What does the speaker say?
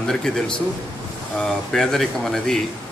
అందరికీ తెలుసు, పేదరికం అనేది.